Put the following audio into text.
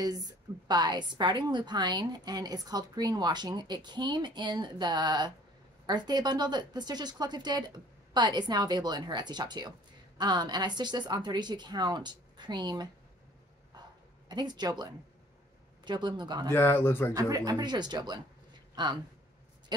Is by Sprouting Lupine and it's called Greenwashing. It came in the Earth Day bundle that the Stitchers Collective did, but it's now available in her Etsy shop too. And I stitched this on 32 count cream. I think it's Jobelan. Jobelan Lugana. Yeah, it looks like Jobelan. I'm pretty sure it's Jobelan. It